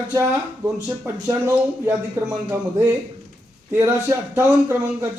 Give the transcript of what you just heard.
च्या 295 यादी क्रमांकामध्ये 1358 क्रमांकाच्या.